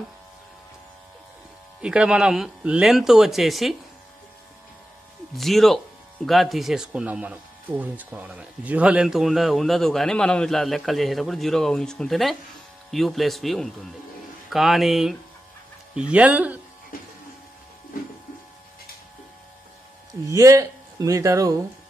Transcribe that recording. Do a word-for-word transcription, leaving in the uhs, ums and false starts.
ఇక్కడ మనం లెంత్ వచ్చేసి జీరోగా తీసేసుకున్నాం. మనం ఊహించుకోవడమే, జీరో లెంత్ ఉండ ఉండదు కానీ మనం ఇట్లా లెక్కలు చేసేటప్పుడు జీరోగా ఊహించుకుంటేనే you plus V ఉంటుంది. కానీ L A metre.